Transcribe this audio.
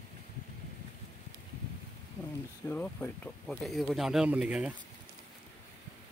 1052. Okay, இது கொஞ்சம் அடையாளம் பண்ணிக்கோங்க.